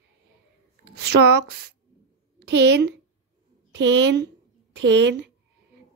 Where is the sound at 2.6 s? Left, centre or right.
Right.